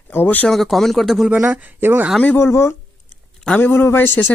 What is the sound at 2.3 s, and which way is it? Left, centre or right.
Speech, left.